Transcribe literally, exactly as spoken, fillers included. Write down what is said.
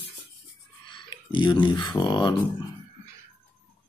Uniform.